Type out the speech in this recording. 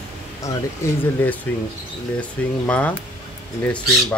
আর এই যে লেসউইং মা, লেসউইং।